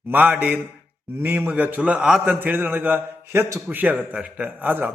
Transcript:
ಮಾಡಿ ನಿಮ್ಗೆ ಚಲೋ ಆತಂತ ಹೇಳಿದ್ರೆ ನನಗೆ ಹೆಚ್ಚು ಖುಷಿ ಆಗುತ್ತೆ ಅಷ್ಟೆ. ಆದ್ರೆ.